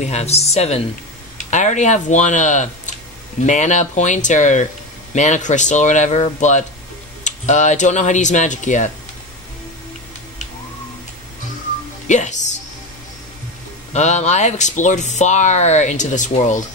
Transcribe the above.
We have 7. I already have one mana point or mana crystal or whatever, but I don't know how to use magic yet. Yes! I have explored far into this world.